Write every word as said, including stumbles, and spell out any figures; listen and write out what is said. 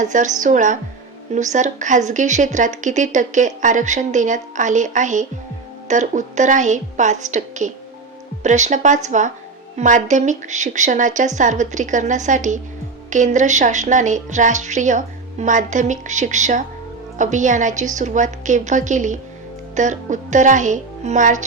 हजार सोळा नुसार खाजगी क्षेत्रात किती टक्के आरक्षण देण्यात आले आहे? तर उत्तर आहे पाच टक्के. प्रश्न पाचवा, माध्यमिक शिक्षणाच्या सार्वत्रिकरणासाठी केंद्र शासनाने राष्ट्रीय माध्यमिक शिक्षा अभियानाची सुरुवात केव्हा केली? तर उत्तर आहे मार्च.